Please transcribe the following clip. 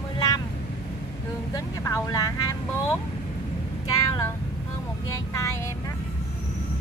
Đường kính cái bầu là 24, cao là hơn một gang tay em đó.